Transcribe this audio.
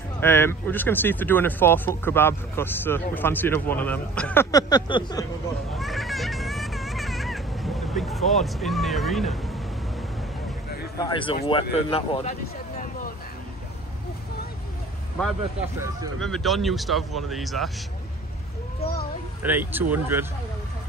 We're just going to see if they're doing a 4-foot kebab because we fancy another one of them. The big Ford's in the arena. That is a weapon, that one. My best asset is I remember Don used to have one of these, Ash. An 8200.